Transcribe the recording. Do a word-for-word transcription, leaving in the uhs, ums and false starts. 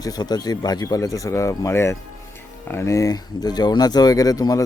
स्वतःची भाजीपाल्याचं सगळं मळे आहेत आणि जर जेवणाचं वगैरे तुम्हाला.